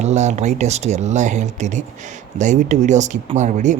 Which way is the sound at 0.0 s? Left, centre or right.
Right.